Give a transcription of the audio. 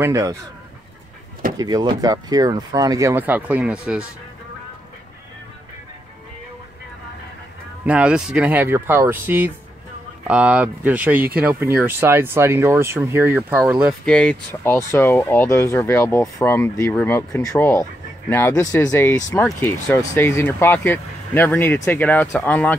Windows. Give you a look up here in front. Again, look how clean this is. Now this is going to have your power seat. I'm going to show you you can open your side sliding doors from here, your power lift gate. Also, all those are available from the remote control. Now this is a smart key, so it stays in your pocket. Never need to take it out to unlock.